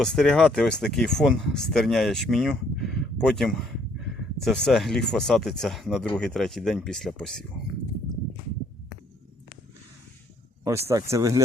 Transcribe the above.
Спостерігати ось такий фон стерня ячменю. Потім це все гліфосатиться на другий, третій день після посіву. Ось так це виглядає.